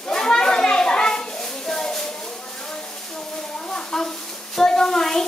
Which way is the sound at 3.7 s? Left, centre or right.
Centre.